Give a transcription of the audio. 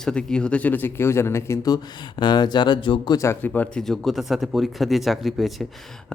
কী হতে চলেছে কেউ জানে না, কিন্তু যারা যোগ্য চাকরি প্রার্থী, যোগ্যতার সাথে পরীক্ষা দিয়ে চাকরি পেয়েছে।